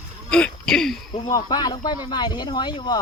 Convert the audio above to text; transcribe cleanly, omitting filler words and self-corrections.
ຜູ້ໝອກຟ້າລົงไปใหม่ๆ เห็นหอยอยู่บ่?